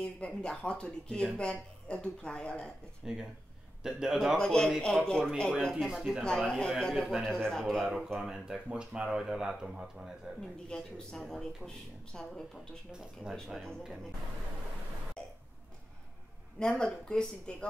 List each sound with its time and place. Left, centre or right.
0.0 s speech: left
3.0 s speech: centre
4.4 s speech: centre
5.9 s speech: centre
6.2 s speech: centre
7.1 s speech: centre
7.3 s speech: centre
7.8 s speech: centre
8.5 s speech: right
10.7 s speech: centre
13.3 s speech: centre
15.2 s cough: centre
16.5 s speech: centre